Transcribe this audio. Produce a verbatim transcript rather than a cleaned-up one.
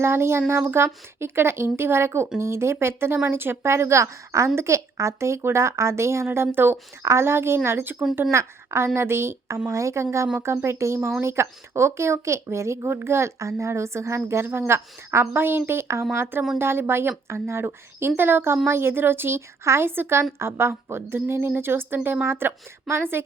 వెళ్ళాలి అన్నావుగా, ఇక్కడ ఇంటి వరకు నీదే పెత్తనమని చెప్పారుగా, అందుకే అత్తయ్య కూడా అదే అనడంతో అలాగే నడుచుకుంటున్నా అన్నది అమాయకంగా ముఖం పెట్టి Mounika. Okay okay very good girl అన్నాడు సుహాన్ గర్వంగా. అబ్బాయి అంటే ఆ మాత్రం ఉండాలి భయం అన్నాడు. ఇంతలో ఒక అమ్మాయి ఎదురొచ్చి హాయ్ సుఖాన్, అబ్బా పొద్దున్నే నిన్ను చూస్తుంటే మాత్రం మనసు.